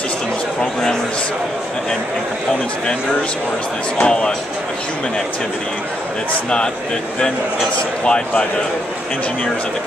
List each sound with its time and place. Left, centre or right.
4.0 s a man's voice: centre
8.0 s a man's voice: centre